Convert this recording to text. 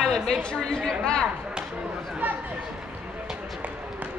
Make sure you get back.